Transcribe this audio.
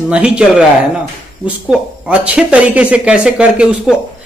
नहीं चल रहा है ना, उसको अच्छे तरीके से कैसे करके उसको।